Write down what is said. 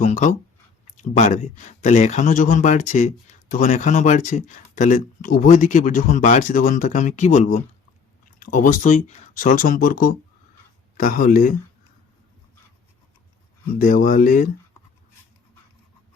সংখ্যাও বাড়বে। তাহলে এখানেও যখন বাড়ছে তখন এখানেও বাড়ছে, তাহলে উভয় দিকে যখন বাড়ছে তখন তাকে আমি কি বলবো? অবশ্যই সরল সম্পর্ক। তাহলে দেওয়ালের